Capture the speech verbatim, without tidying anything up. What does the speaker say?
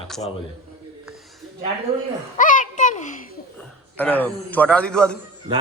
નાખવા બધે. અને ચોટાડી દીધું આજુ. ના.